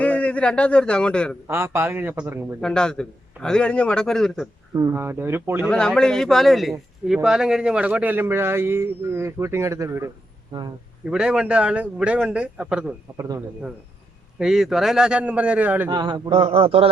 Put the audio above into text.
ഇത് രണ്ടാമത്തെ തുരുത്ത് അങ്ങോട്ട് കയറുന്നത്. ആ പാലം കഴിഞ്ഞ അപ്പുറത്ത് ഇറങ്ങുമ്പോൾ രണ്ടാമത്തെ തുരുത്ത്. അത് കഴിഞ്ഞ് വടക്കൊരു തുരുത്തുണ്ട്. ഒരു പൊളി. അപ്പൊ നമ്മൾ ഈ പാലമില്ലേ, ഈ പാലം കഴിഞ്ഞ് വടക്കോട്ട് ചെല്ലുമ്പോഴാ ഈ ഷൂട്ടിംഗ് എടുത്ത വീട്. ഇവിടെ കൊണ്ട് ആള്, ഇവിടെ കൊണ്ട് അപ്പുറത്തുണ്ട്. അപ്പുറത്തുണ്ടല്ലേ? ഈ തുറയിലാശാൻ എന്ന് പറഞ്ഞൊരു ആളില്ലേ?